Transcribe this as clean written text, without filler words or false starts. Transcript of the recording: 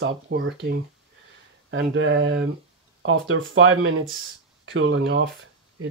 Stopped working, and after 5 minutes cooling off,